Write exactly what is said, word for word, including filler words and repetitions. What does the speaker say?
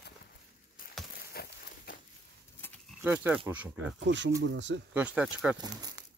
Göster kurşun plakayı. Kurşun burası. Göster, çıkart.